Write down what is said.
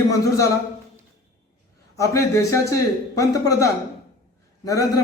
मंजूर झाला. आपले देशाचे पंतप्रधान नरेंद्र.